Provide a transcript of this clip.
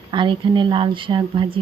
আর এখানে লাল শাক ভাজি।